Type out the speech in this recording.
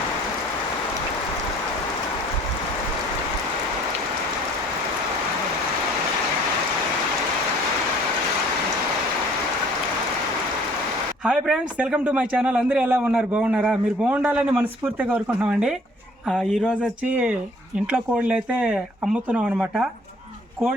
Hi friends, welcome to my channel. అందరూ ఎలా ఉన్నారు? బాగున్నారా? మీరు బాగుండాలని మనస్ఫూర్తిగా కోరుకుంటున్నామండి. ఈరోజు వచ్చి ఇంట్లో కోళ్ళు అయితే అమ్ముతున్నాం అనమాట. కోళ్ళు.